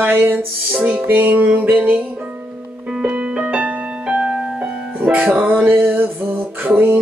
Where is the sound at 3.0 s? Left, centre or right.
Centre.